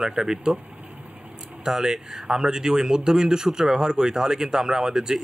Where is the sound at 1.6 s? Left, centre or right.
Centre.